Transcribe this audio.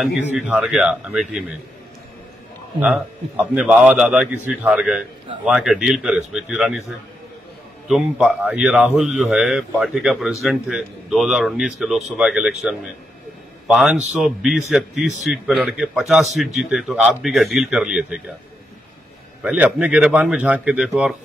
की सीट हार गया अमेठी में, हाँ? अपने बाबा दादा की सीट हार गए, वहां क्या डील करे स्मृति ईरानी से? तुम ये राहुल जो है पार्टी का प्रेसिडेंट थे 2019 के लोकसभा के इलेक्शन में 520 या 30 सीट पर लड़के 50 सीट जीते, तो आप भी क्या डील कर लिए थे क्या? पहले अपने गिरेबान में झांक के देखो और।